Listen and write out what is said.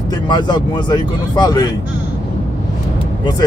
Tem mais algumas aí que eu não falei. Com certeza.